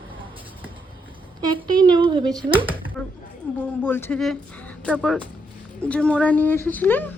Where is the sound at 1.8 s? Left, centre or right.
Centre.